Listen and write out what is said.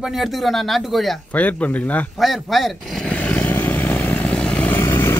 பண்ணி எடுத்துக்கிறோம். நான் நாட்டுக்கோழியா ஃபயர் பண்ணுறீங்களா? Fire fire.